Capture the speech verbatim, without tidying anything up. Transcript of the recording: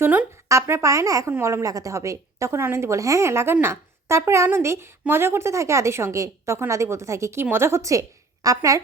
শুনুন, আপনার পায়ে না এখন মলম লাগাতে হবে। তখন আনন্দী বলে, হ্যাঁ হ্যাঁ লাগান না। তারপরে আনন্দী মজা করতে থাকে আদির সঙ্গে। তখন আদি বলতে থাকে, কি মজা হচ্ছে আপনার?